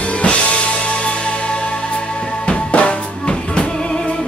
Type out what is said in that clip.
My head.